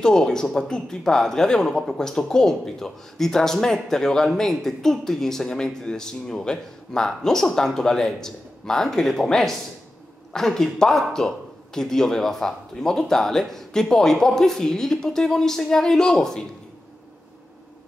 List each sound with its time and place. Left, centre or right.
0.0 s a man's voice: centre